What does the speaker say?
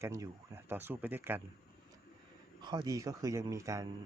กันอยู่นะต่อสู้ไปด้วยกัน ข้อดีก็คือยังมีการ